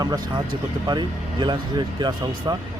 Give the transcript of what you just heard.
আমরা সাহায্য করতে পারি জেলা ক্রীড়া সংস্থা।